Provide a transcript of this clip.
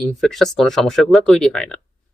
Infectious কোনো সমস্যাগুলো তৈরি হয় না।